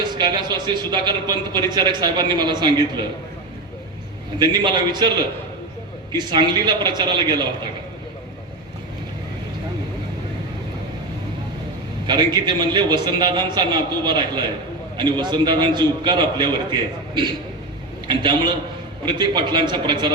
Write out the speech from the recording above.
कैलासवासी सुधाकर पंत परिचारक साहेबांनी मला सांगितलं, त्यांनी मला विचारलं की सांगलीला प्रचाराला गेला होता का? कारण की ते म्हणले वसंतदादांचा नातू उभा राहिलाय आणि वसंतदादांचे उपकार आपल्यावरती आहेत आणि त्यामुळं प्रतीक पाटलांच्या प्रचारात.